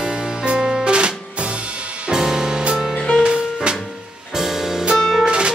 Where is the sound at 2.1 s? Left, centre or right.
Centre.